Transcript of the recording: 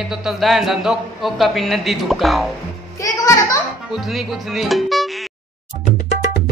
तो तलदा है दो ओका पिन नदी तुक्का। के कहा तो? कुछ नहीं कुछ नहीं।